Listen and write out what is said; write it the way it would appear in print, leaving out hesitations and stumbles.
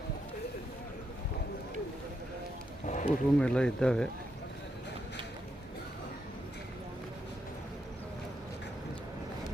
Room ಎಲ್ಲ ಇದ್ದಾವೆ.